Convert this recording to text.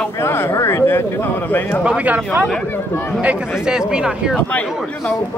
I heard that, you know what I mean? But we got to follow it. Hey, because it says be not hearers, but doers. You know.